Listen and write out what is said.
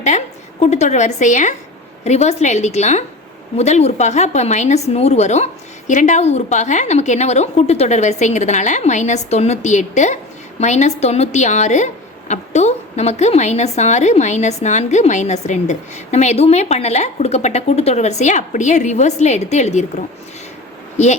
கூட்டுத்தொடர் வரிசையை ரிவர்ஸில் எழுதிக்கலாம். முதல் உறுப்பாக அப்போ -100 வரும். இரண்டாவது உறுப்பாக நமக்கு என்ன வரும்? கூட்டுத்தொடர் வரிசைங்கிறதுனால -98, -96 அப் டு நமக்கு -6, -4, -2. நம்ம எதுவுமே பண்ணலை, கொடுக்கப்பட்ட கூட்டுத்தொடர் வரிசையை அப்படியே ரிவர்ஸில் எடுத்து எழுதியிருக்கிறோம்.